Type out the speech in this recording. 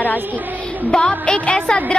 नाराजगी। बाप एक ऐसा।